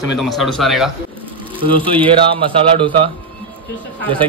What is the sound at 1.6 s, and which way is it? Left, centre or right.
Speech, centre.